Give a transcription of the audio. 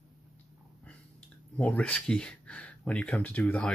more risky when you come to do the high